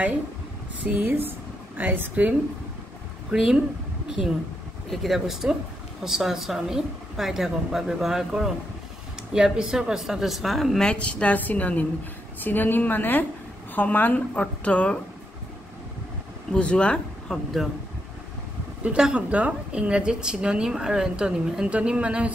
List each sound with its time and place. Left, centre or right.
0.8 s a woman's voice: right
3.3 s speech: centre
4.8 s speech: centre
10.9 s a woman's voice: centre
16.5 s speech: centre
18.8 s a woman's voice: centre